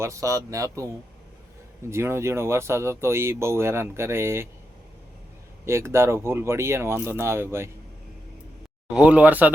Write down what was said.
વરસાદ ને હતું, ઝીણો ઝીણો વરસાદ હતો, એ બહુ હેરાન કરે. એક દારો ફૂલ પડીએ ને વાંધો ના આવે ભાઈ. ફૂલ વરસાદ.